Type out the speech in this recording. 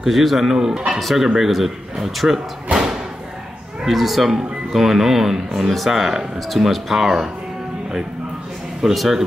Because usually I know the circuit breakers are tripped. Usually something going on on the side. There's too much power, like for the circuit.